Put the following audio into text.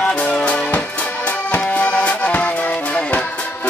(no speech)